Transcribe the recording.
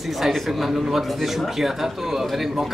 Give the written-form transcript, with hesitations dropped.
Side effect में हम लोग ने बहुत अच्छे से शूट किया था, तो मैंने मौका।